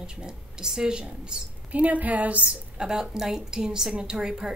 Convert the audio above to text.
Management decisions. PNAP has about 19 signatory